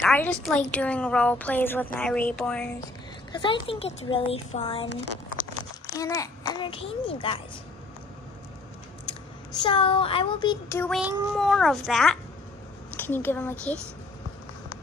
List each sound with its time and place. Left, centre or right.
0.0 s a woman's voice: centre
3.3 s a child's voice: centre
5.9 s a child's voice: centre
9.6 s a woman's voice: centre